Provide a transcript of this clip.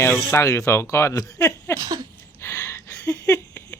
วตั้งอยู่สองก้อน